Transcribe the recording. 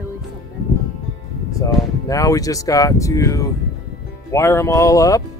So now we just got to wire them all up.